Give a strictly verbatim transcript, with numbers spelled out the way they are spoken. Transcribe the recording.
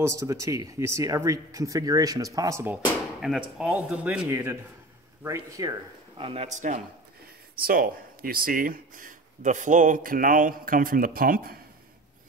To the T. You see every configuration is possible, and that's all delineated right here on that stem. So you see the flow can now come from the pump.